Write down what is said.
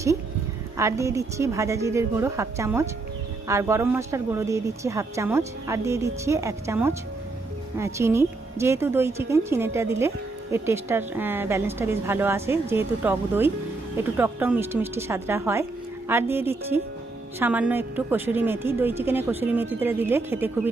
আর দিয়ে দিচ্ছি ভাজা জিরের গুঁড়ো হাফ চামচ, আর গরম মশলার গুঁড়ো দিয়ে দিচ্ছি হাফ চামচ, আর দিয়ে দিচ্ছি 1 চামচ চিনি। যেহেতু দই চিকেন, চিনিটা দিলে এর টেস্টটার ব্যালেন্সটা বেশ ভালো আসে। যেহেতু টক দই, একটু টক টক মিষ্টি মিষ্টি স্বাদটা হয়। আর দিয়ে দিচ্ছি সামান্য একটু কসুরি মেথি। দই চিকেনে কসুরি মেথিটা দিলে খেতে খুবই